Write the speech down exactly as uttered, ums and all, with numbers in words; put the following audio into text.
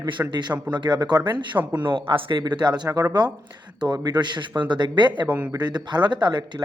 অ্যাডমিশনটি সম্পূর্ণ কীভাবে করবেন, সম্পূর্ণ আজকের এই ভিডিওতে আলোচনা করব। তো ভিডিও শেষ পর্যন্ত দেখবে এবং ভিডিও যদি ভালো লাগে তাহলে একটি।